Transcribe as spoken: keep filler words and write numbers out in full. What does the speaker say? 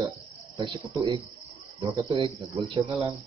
Tag sa katuig, duha ka tuig, nag-wheelchair na lang.